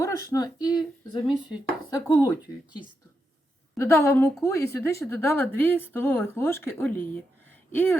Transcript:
Борошно і замісюю, заколотюю тісто. Додала муку і сюди ще додала 2 столових ложки олії. І